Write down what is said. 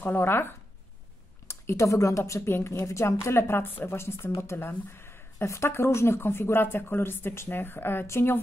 Kolorach. I to wygląda przepięknie. Ja widziałam tyle prac właśnie z tym motylem w tak różnych konfiguracjach kolorystycznych, cieniowanych.